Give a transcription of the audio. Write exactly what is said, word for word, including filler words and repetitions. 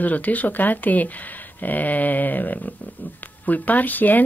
Ρωτήσω κάτι ε, που υπάρχει.